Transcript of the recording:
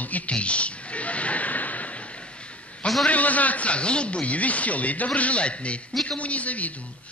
и ты ищи. Посмотри в глаза отца, голубые, веселые, доброжелательные, никому не завидовал.